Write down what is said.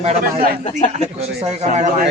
Madam आहेत, कृषी सहाय्यिका madam आहेत.